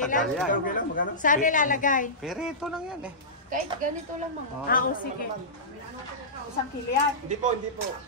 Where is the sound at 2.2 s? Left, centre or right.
Centre.